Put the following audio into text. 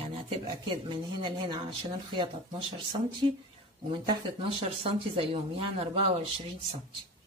يعني هتبقى كده من هنا لهنا عشان الخياطة 12 سنتي، ومن تحت 12 سنتي زيهم، يعني 24 سنتي.